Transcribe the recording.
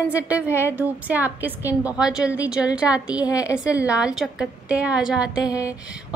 Sensitive है, धूप से आपकी स्किन बहुत जल्दी जल जाती है, ऐसे लाल चकत्ते आ जाते हैं।